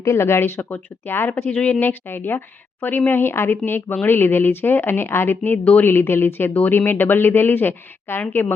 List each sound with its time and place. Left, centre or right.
0.0 s speech: left